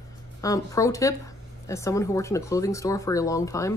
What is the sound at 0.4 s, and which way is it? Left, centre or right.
Speech, centre.